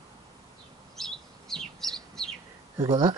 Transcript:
I've got that.